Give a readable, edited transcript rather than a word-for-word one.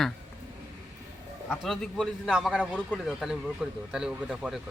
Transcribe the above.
আর তোরা যদি বলিস না আমাকে একটা বড় করে দাও, তাহলে আমি বড় করে দেবো, তাহলে ওকে পরে।